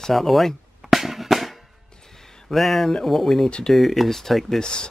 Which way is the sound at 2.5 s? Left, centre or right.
Centre.